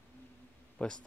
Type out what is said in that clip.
Pues.